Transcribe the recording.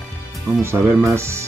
Vamos a ver más.